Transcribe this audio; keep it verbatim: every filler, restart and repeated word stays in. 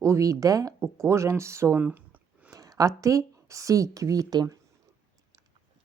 Увійде у кожен сон. А ти сій квіти.